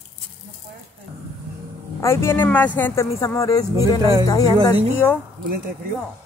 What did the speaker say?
Ahí viene más gente, mis amores. Miren, ahí está, ahí anda el tío. ¿No le entra el frío? No.